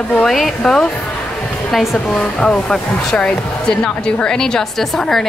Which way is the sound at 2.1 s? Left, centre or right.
Left.